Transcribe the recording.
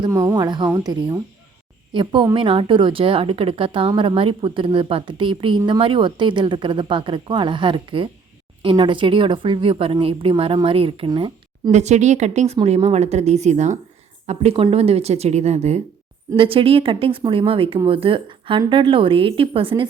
புதுமாவும் அழகாகவும் தெரியும். எப்போவுமே நாட்டு ரோஜா அடுக்கடுக்காக தாமரை மாதிரி பூத்திருந்ததை பார்த்துட்டு இப்படி இந்த மாதிரி ஒத்த இதழ் இருக்கிறத பார்க்குறதுக்கும் அழகாக இருக்குது. என்னோடய செடியோட ஃபுல் வியூ பாருங்கள், எப்படி மரம் மாதிரி இருக்குன்னு. இந்த செடியை கட்டிங்ஸ் மூலியமாக வளர்த்துறது ஈஸி தான். அப்படி கொண்டு வந்து வச்ச செடி தான் அது. இந்த செடியை கட்டிங்ஸ் மூலியமாக வைக்கும்போது 100ல் ஒரு 80%